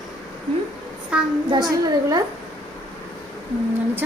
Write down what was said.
जाशील ना रेग्युलर? आणि.